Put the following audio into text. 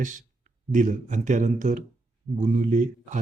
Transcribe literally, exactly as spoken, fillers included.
दिलं आणि त्यानंतर गुणिले.